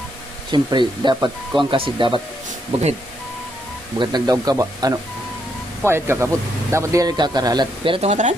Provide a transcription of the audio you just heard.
Siyempre, dapat, kuan kasi, dapat, baga hit nagdaog ka ba, ano, payat ka kapot. Dapat diri ka karalat. Pira ito nga tanan?